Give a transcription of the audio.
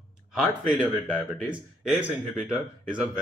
Heart failure with diabetes, ACE inhibitor is a